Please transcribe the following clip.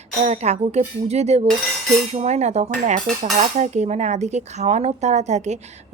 ঠাকুরকে পুজো দেবো সেই সময় না তখন না এত তাড়া থাকে, মানে আদিকে খাওয়ানোর তাড়া থাকে।